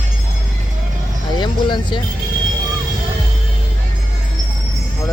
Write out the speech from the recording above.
આ એમ્બ્યુલન્સ છે. આપણે.